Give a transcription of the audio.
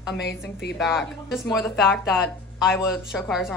Amazing feedback. Just more the fact that Iowa show choirs are